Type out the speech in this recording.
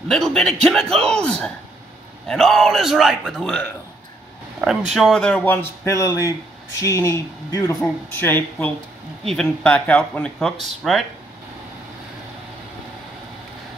Little bit of chemicals, and all is right with the world. I'm sure their once pillowy, sheeny, beautiful shape will even back out when it cooks, right?